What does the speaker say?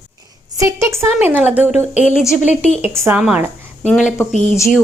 Set exam എന്നുള്ളത് ഒരു eligibility എക്സാമാണ്. നിങ്ങളിപ്പോൾ PG.